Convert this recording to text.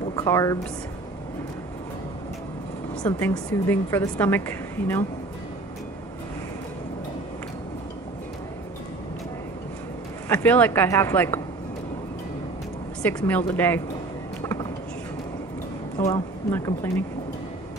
Carbs. Something soothing for the stomach, you know? I feel like I have like 6 meals a day. Oh well, I'm not complaining.